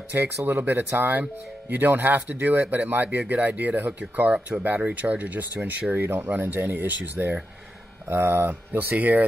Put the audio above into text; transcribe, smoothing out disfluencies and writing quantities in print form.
It takes a little bit of time. You don't have to do it, but it might be a good idea to hook your car up to a battery charger just to ensure you don't run into any issues there. You'll see here